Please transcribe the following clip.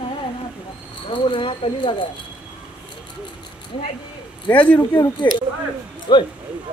वो नया कल ही लगा है। नेहा जी रुकिए रुकिए।